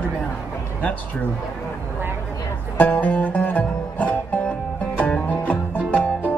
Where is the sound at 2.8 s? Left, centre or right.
Left.